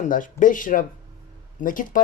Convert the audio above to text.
Vatandaş 5 lira nakit para.